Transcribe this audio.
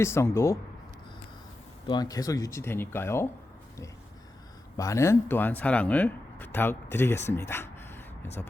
성도 또한 계속 유지되니까요. 네, 많은 또한 사랑을 부탁드리겠습니다. 그래서.